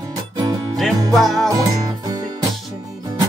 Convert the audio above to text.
Then why would you fix it?